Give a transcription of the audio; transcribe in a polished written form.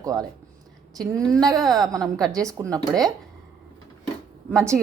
చిన్నగా మనం కట్ చేసుకున్నప్పుడే మంచిగా.